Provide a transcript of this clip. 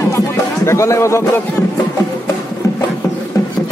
বেগত লাগিব, যাওক যাওক।